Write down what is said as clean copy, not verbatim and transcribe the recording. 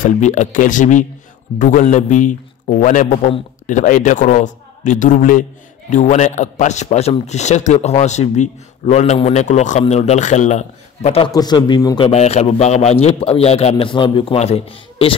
Bi ak Chelsea bi dugal na bi, wane boppam, di def ay décroche, di dribbler, di wane ak participation ci secteur offensif bi. Loolu nag mu nekk loo xam ne lu dal xel la, ba tax coach bi mu ngi koy bàyyi xel bu baax a baax. Ñëpp am yaakaar ne saison bi commencé.